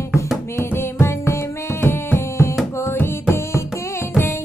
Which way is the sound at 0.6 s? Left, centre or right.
Left.